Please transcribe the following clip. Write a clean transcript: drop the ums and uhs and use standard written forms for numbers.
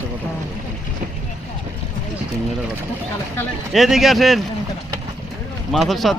এদিকে আসেন, মাছের সাথে।